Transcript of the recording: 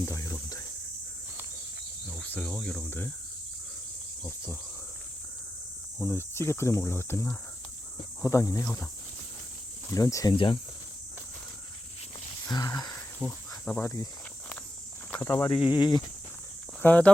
여러분들. 없어요, 여러분들. 없어. 오늘 찌개 끓여 먹으려고 했더니 허당이네, 허당. 이런 젠장. 아, 뭐, 가다바리. 가다바리. 가다.